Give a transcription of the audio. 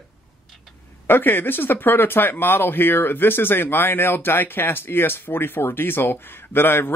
Okay, this is the prototype model here. This is a Lionel diecast ES44 diesel that I've